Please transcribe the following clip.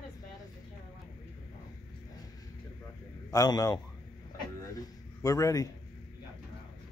As bad as the Carolina Reaper, though. I don't know. Are we ready? We're ready.